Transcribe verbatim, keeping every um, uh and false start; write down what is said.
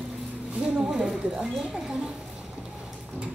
上の方におるけど、あ、見えないかな。